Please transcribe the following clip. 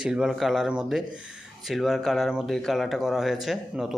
Silver কালারের মধ্যে এই কালারটা করা হয়েছে নতুন।